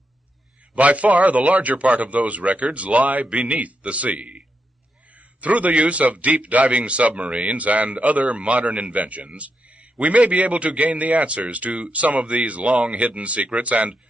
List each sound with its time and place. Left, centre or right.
0.7 s a man's voice: right